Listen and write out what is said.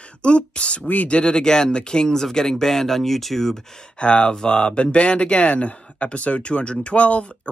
Oops, we did it again. The kings of getting banned on YouTube have been banned again. Episode 212.